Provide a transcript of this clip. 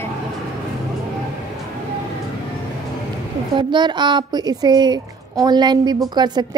तो फर्दर आप इसे ऑनलाइन भी बुक कर सकते।